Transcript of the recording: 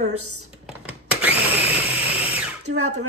Throughout the